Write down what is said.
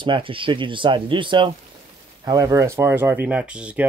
Mattress should you decide to do so. However, as far as RV mattresses go,